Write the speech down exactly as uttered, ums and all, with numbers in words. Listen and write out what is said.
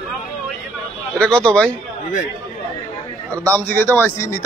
এটা কত ভাই? আর দাম জিগাইতে পাইছি।